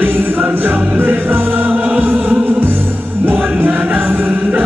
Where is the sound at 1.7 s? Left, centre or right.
Right.